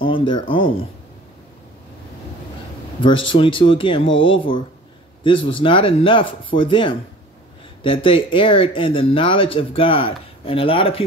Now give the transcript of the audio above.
On their own. Verse 22 again, moreover, this was not enough for them, that they erred in the knowledge of God. And a lot of people